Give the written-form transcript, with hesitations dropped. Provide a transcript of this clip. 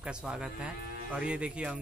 का स्वागत है। और ये देखिए।